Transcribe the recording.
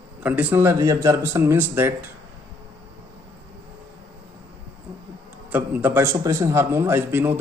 Conditional reabsorption means that the vasopressin hormone, as we know